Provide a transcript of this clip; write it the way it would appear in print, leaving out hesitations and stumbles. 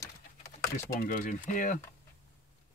This one goes in here.